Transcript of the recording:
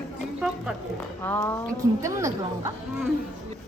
김밥 같아. 아. 김 때문에 그런가?